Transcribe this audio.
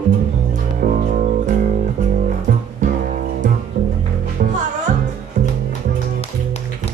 Harold.